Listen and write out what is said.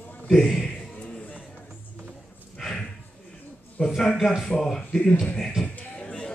Day. But thank God for the internet.